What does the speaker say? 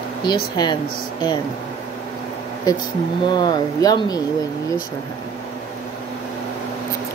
Use hands and it's more yummy when you use your hand.